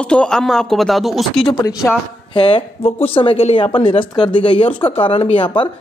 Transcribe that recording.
दोस्तों अब मैं आपको बता दूं उसकी जो परीक्षा है वो कुछ समय के लिए यहाँ पर निरस्त कर दी गई है और उसका कारण भी यहाँ पर